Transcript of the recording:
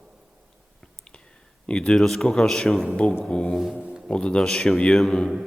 I gdy rozkochasz się w Bogu, oddasz się Jemu.